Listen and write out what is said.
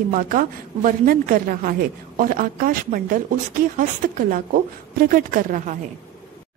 महिमा का वर्णन कर रहा है और आकाश मंडल उसकी हस्तकला को प्रकट कर रहा है।